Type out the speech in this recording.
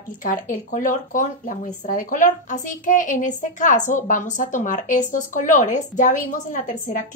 Aplicar el color con la muestra de color. Así que en este caso vamos a tomar estos colores. Ya vimos en la tercera